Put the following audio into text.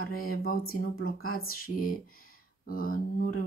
V-au ținut blocați și nu reușiți.